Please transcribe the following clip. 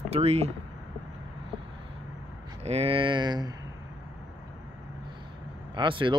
Three. And I say